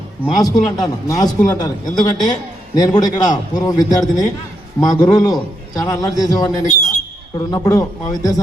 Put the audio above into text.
మా స్కూల్ అంటాను, నా స్కూల్ అంటాను, ఎందుకంటే నేను కూడా ఇక్కడ పూర్వం విద్యార్థిని. మా గురువులు చాలా అల్లరి చేసేవాడిని. నేను ఇక్కడ ఉన్నప్పుడు మా విద్యా.